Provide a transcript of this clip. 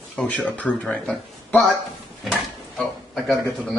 OSHA approved or anything. But, oh, I gotta get to the